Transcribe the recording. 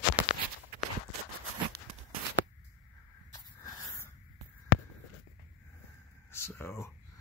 So.